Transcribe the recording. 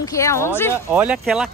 Que é onde? Olha aquela